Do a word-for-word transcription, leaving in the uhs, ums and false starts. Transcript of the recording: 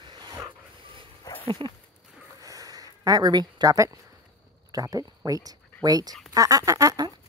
All right, Ruby, drop it. Drop it. Wait, wait. Ah, ah, ah, ah, ah.